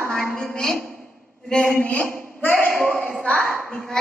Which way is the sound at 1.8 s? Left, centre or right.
Left.